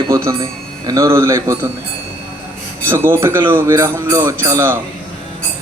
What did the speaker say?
అయిపోతుంది, ఎన్నో రోజులు అయిపోతుంది. సో గోపికలు విరహంలో చాలా.